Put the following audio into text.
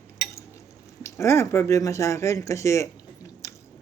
Wala problema sa akin kasi.